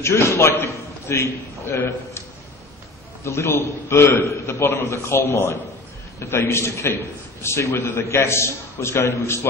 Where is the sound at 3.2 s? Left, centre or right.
Left.